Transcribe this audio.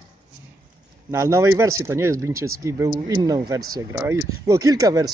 No ale nowej wersji to nie jest Bińczycki, był inną wersję grał. I było kilka wersji.